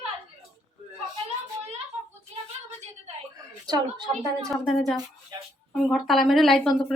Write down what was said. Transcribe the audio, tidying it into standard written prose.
চলো সাবধানে সাবধানে যাও, আমি ঘর তালা মেরে লাইট বন্ধ করে।